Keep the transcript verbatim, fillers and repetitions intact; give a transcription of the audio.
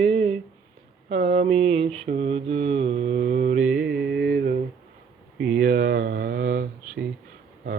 আমি সুদূরের পিয়াসী।